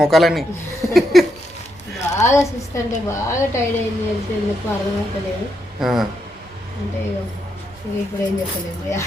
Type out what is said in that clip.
ముఖాలన్నీ. బాగా సుస్తంటే బాగా టైర్డ్ అయింది. వెళ్తే ఎందుకు అర్థమవుతలేదు. అంటే ఇక ఇప్పుడు ఏం చెప్పలేము.